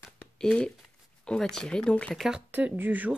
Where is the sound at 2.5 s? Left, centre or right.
Right.